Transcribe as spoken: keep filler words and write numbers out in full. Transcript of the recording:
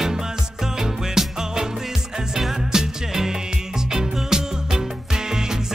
Must go when all this has got to change. Ooh, things.